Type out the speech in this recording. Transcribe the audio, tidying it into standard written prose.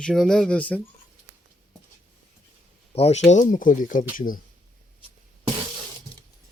Cappuccino neredesin? Parçaladın mı koliyi Cappuccino?